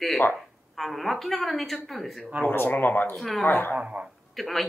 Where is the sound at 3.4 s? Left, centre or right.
Left.